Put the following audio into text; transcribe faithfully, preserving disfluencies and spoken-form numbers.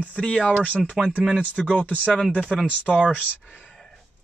Three hours and twenty minutes to go to seven different stores.